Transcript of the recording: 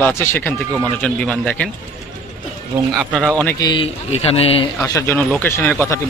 আছে, সেখান থেকেও মানুষজন বিমান দেখেন। এবং আপনারা অনেকেই এখানে আসার জন্য লোকেশনের কথাটি।